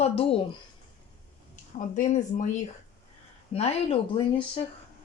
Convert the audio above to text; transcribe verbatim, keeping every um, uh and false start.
Кладу один із моїх найулюбленіших.